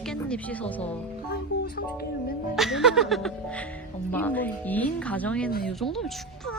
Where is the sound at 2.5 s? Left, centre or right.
Centre.